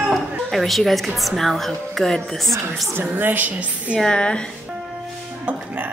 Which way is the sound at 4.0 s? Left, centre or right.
Centre.